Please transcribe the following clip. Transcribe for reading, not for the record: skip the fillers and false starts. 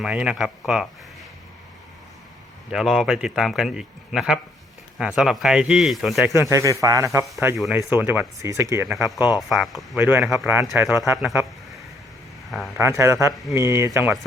ไหมนะครับ ก็ เดี๋ยวรอไปติดตามกันอีกนะครับ สำหรับใครที่สนใจเครื่องใช้ไฟฟ้านะครับ ถ้าอยู่ในโซนจังหวัดศรีสะเกษนะครับ ก็ฝากไว้ด้วยนะครับ ร้านชัยโทรทัศน์นะครับ ร้านชัยโทรทัศน์มีจังหวัด